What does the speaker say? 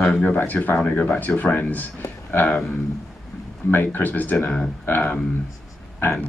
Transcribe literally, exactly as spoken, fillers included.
Home, go back to your family, go back to your friends, um, make Christmas dinner, um, and.